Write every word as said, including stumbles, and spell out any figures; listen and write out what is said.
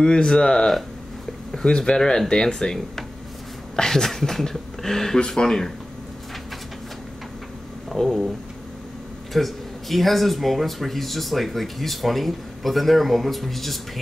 Who's uh, who's better at dancing? Who's funnier? Oh. Cuz he has his moments where he's just like like he's funny, but then there are moments where he's just.